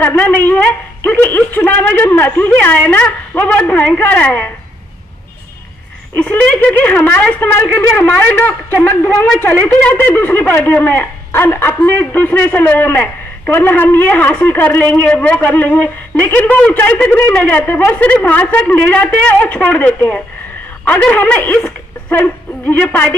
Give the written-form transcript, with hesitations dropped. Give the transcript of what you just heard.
करना नहीं है, क्योंकि इस चुनाव में जो नतीजे आए ना वो बहुत भयंकर आए हैं। इसलिए क्योंकि हमारा इस्तेमाल के लिए हमारे लोग चमक धमक में चले तो जाते हैं दूसरी पार्टियों में, अपने दूसरे से लोगों में, तो मतलब हम ये हासिल कर लेंगे वो कर लेंगे, लेकिन वो ऊंचाई तक नहीं ले जाते, वो सिर्फ वहां तक ले जाते हैं और छोड़ देते हैं। अगर हमें इस ये पार्टी।